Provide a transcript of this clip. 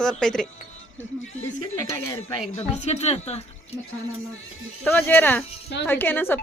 ಸ್ವಲ್ಪ ಐತ್ರಿ. ತಗೋ ಜೇರ, ಅದಕ್ಕೆ ಏನೋ ಸ್ವಲ್ಪ.